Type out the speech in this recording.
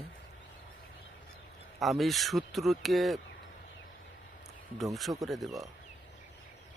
আমি শত্রুকে ধ্বংস করে দেব।